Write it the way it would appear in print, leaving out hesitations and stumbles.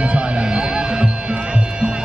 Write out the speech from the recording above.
Thailand.